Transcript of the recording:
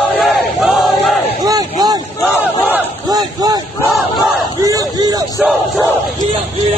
Hidup, hidup, hidup.